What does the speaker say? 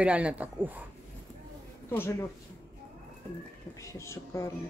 Реально так, ух. Тоже легкий. Вообще шикарно.